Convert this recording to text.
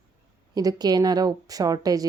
ಇದಕ್ಕೆ ಏನಾರ ಉಪ್ಪು ಶಾರ್ಟೇಜ್.